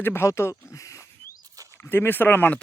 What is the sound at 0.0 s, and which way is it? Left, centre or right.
Speech, left.